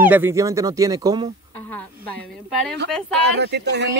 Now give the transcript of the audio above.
Definitivamente no tiene cómo. Ajá, vaya, bien. Para empezar.